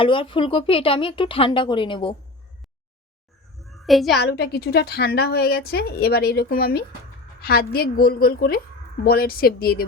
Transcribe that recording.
আলু আর ফুলকপি এটা আমি একটু ঠান্ডা করে নেব। এই যে আলুটা কিছুটা ঠান্ডা হয়ে গেছে, এবার এরকম আমি হাত দিয়ে গোল গোল করে বলের শেপ দিয়ে দেব।